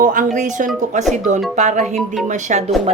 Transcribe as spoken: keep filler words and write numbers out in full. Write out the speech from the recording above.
Ang reason ko kasi doon para hindi masyadong